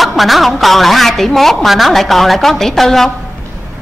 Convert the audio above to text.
Mà nó không còn lại 2 tỷ mốt mà nó lại còn lại có 1 tỷ tư không?